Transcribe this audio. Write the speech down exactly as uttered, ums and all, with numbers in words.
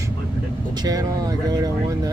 Channel. I go to one that.